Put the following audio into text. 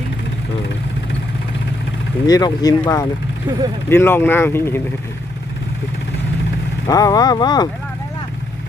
เออ มีดอกหินบ้านะ ดินร่องน้ำหิน มา มา มา ได้ละ ได้ละ